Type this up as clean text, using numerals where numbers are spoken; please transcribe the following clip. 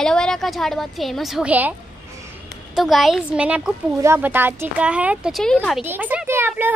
Aloe vera का झाड़ बहुत फेमस हो गया है। तो गाइज मैंने आपको पूरा बता चुका है, तो चलिए भाभी देख सकते हैं आप लोग।